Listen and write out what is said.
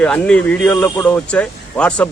అన్ని వీడియోల్లో కూడా వచ్చాయి. వాట్సాప్.